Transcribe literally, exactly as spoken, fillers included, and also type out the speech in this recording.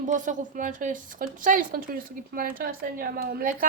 Było soków pomarańczowych, skoń- wcale nie skończyły się soki pomarańczowe, wcale nie ma mało mleka.